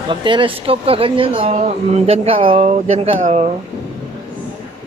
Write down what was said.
Mag-telescope ka ganyan, oh. Dyan ka, oh. Dyan ka, oh.